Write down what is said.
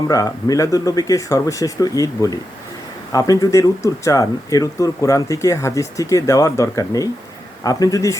আমরা মিলাদুন্নবীকে সর্বশ্রেষ্ঠ ঈদ বলি? আপনি যদি এর উত্তর চান, এর উত্তর কোরআন থেকে হাদিস থেকে দেওয়ার দরকার নেই। আপনি যদি